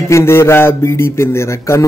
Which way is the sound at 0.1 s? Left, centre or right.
Left.